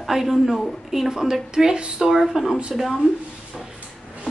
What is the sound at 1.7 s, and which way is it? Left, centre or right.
Speech, right.